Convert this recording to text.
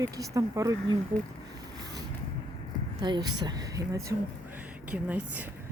Якісь там пару днів був. Та й все. І на цьому кінець.